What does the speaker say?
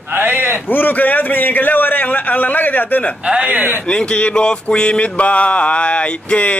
Uhuru Kenyatta mi inkale ware anlanagadi haddana. Ninkii dhoof ku yimid baay.